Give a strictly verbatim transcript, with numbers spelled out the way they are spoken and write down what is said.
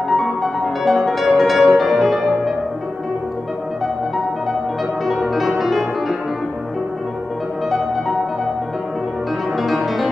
(no speech)